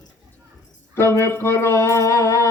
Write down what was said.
તમે કરો.